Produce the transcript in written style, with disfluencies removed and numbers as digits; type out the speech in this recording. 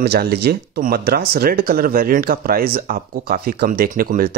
में जान लीजिए तो मद्रास red colour variant का प्राइस आपको काफ़ी कम देखने को मिलता।